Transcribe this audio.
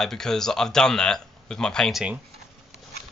Because I've done that with my painting.